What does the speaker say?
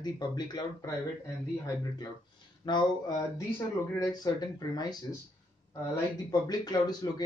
The public cloud, private, and the hybrid cloud. Now, these are located at certain premises. Like the public cloud is located.